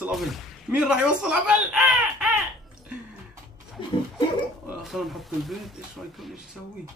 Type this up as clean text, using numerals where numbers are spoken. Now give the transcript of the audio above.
قبل؟ مين راح يوصل قبل؟ خلينا نحط البيت. إيش رأيكم؟ إيش أسوي؟